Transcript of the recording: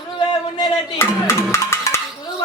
குருவே முன்னிரட்டி. குரு.